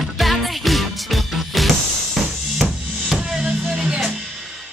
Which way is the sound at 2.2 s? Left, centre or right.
Centre.